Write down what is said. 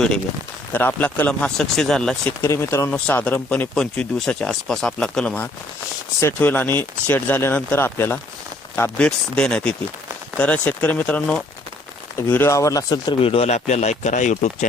Video घ्या. तर आपला कलम हा सक्सेस झाला. शेतकरी मित्रांनो, साधारणपणे 25 दिवसाच्या आसपास आपला कलम हा सेट होईल आणि सेट झाल्यानंतर आपल्याला अपडेट्स देण्यात येतील. तर शेतकरी मित्रांनो, व्हिडिओ आवडला असेल तर व्हिडिओला आपल्या लाईक करा, यूट्यूब चॅनल.